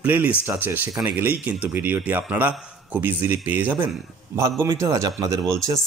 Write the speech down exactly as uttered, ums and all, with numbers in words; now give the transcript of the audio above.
Playlist আছে, সেখানে গেলেই কিন্তু ভিডিওটি আপনারা খুব ইজিলি পেয়ে যাবেন। ভাগ্য মিটার আজ আপনাদের বলছে।